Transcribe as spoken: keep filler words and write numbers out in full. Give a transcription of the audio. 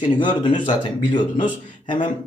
Gördünüz, zaten biliyordunuz. Hemen.